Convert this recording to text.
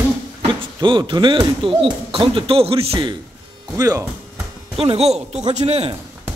그렇지. 더 내야지. 또, 욱, 카운트 또, 그렇지. 그거야. 또 내고, 또 같이 내.